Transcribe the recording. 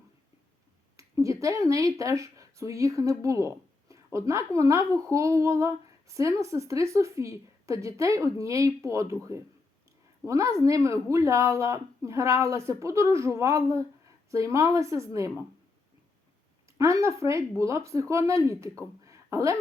Дітей в неї теж своїх не було. Однак вона виховувала сина сестри Софі та дітей однієї подруги. Вона з ними гуляла, гралася, подорожувала, займалася з ними. Анна Фрейд була психоаналітиком, але